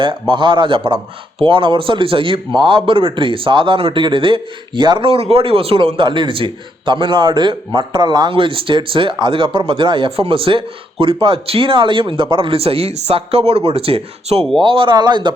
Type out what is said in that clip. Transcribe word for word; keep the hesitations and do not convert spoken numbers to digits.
மகாராஜா படம் போன வருஷம் ரிலீஸ் ஆகி மாபெரும் வெற்றி, சாதாரண வெற்றி கிடையாது, இரநூறு கோடி வசூலை வந்து அள்ளிடுச்சு. தமிழ்நாடு, மற்ற லாங்குவேஜ் ஸ்டேட்ஸு, அதுக்கப்புறம் பார்த்தீங்கன்னா எஃப்எம்எஸ், குறிப்பாக சீனாலையும் இந்த படம் ரிலீஸ் ஆகி சக்க போர்டு போட்டுச்சு. ஸோ ஓவராலாக இந்த.